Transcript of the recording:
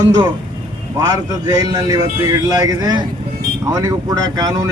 ಒಂದು ಭಾರತ ಜೈಲಿನಲ್ಲಿ ಇವತ್ತು ಇಡಲಾಗಿದೆ. ಅವನಿಗೂ ಕೂಡ ಕಾನೂನು.